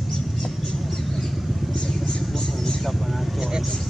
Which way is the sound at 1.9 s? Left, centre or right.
Centre.